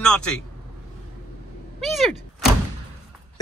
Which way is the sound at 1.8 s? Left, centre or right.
Centre.